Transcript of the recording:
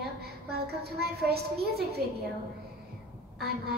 Welcome to my first music video. I'm not